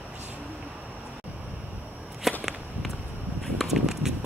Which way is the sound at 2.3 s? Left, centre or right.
Centre.